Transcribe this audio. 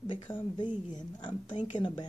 Become vegan. I'm thinking about.